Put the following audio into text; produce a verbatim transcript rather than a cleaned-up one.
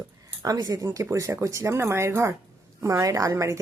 আমি সেদিনকে পরিষ্কার করছিলাম না মায়ের ঘর, মায়ের আলমারিতে।